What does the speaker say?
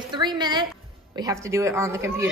3 minutes. We have to do it on the computer.